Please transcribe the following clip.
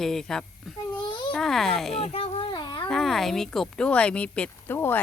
ครับ วันนี้ ใช่ เจ้าพ่อแล้ว ใช่ มีกบด้วย มีเป็ดด้วย